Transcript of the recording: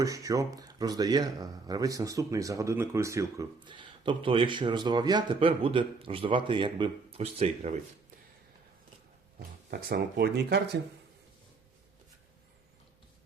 Що роздає гравець наступний за годинниковою стрілкою. Тобто, якщо я роздавав я, тепер буде роздавати якби ось цей гравець. Так само по одній карті.